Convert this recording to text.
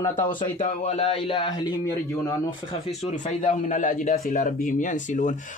ولا إلى أهلهم يرجعون. ونفخ في الصور فإذا هم من الأجداث إلى ربهم ينسلون.